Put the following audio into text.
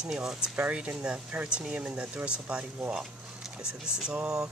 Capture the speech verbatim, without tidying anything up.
It's buried in the peritoneum in the dorsal body wall. Okay, so this is all.